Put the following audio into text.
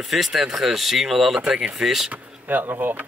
Vistent gezien, want we hadden trek in vis. Ja, nogal.